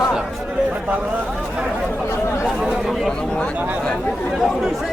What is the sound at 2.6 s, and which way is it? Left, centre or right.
Chatter, centre.